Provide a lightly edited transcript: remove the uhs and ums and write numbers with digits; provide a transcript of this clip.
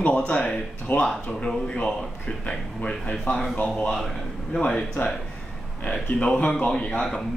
我真係好難做到呢個決定，會係翻香港好啊定係點？因為真係見到香港而家咁。